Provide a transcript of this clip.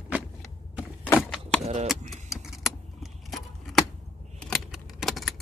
Close that up.